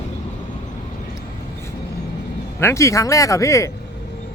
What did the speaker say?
นั้นขี่ครั้งแรกอ่ะพี่